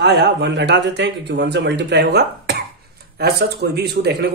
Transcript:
आया, 1 हटा देते हैं क्योंकि 1 से मल्टीप्लाई होगा, एज सच कोई भी इशू देखने को।